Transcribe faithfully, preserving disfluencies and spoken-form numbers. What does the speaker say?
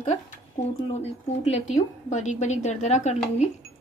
कर कूट लो कूट लेती हूँ, बारीक बारीक दरदरा कर लूँगी।